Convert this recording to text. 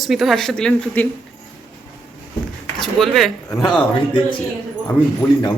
স্মিত হাস্য দিলেন একটু দিন, কিছু বলবে? না, আমি দেখছি, আমি বলি না।